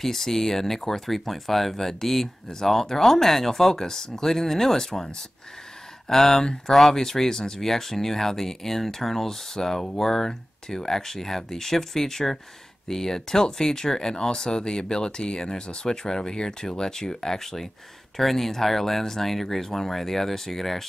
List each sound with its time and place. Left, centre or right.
0.0 s speech: centre